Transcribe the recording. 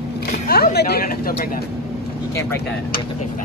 Oh, my No, don't break that. You can't break that. We have to fix that.